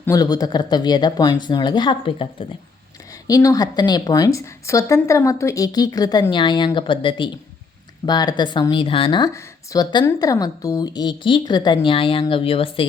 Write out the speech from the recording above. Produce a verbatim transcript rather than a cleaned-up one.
ಮೂಲಭೂತ ಕರ್ತವ್ಯದ ಪಾಯಿಂಟ್ಸ್ನೊಳಗೆ ಹಾಕಬೇಕಾಗ್ತದೆ. ಇನ್ನು ಹತ್ತನೇ ಪಾಯಿಂಟ್ಸ್, ಸ್ವತಂತ್ರ ಮತ್ತು ಏಕೀಕೃತ ನ್ಯಾಯಾಂಗ ಪದ್ಧತಿ. ಭಾರತ ಸಂವಿಧಾನ ಸ್ವತಂತ್ರ ಮತ್ತು ಏಕೀಕೃತ ನ್ಯಾಯಾಂಗ ವ್ಯವಸ್ಥೆ.